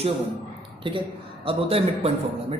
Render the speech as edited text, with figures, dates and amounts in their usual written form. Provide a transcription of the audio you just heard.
1, ठीक है। अब होता है mid point formula. Mid